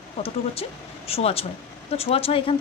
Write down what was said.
কতটুকু হচ্ছে 6.25। তো 6.25 এখান।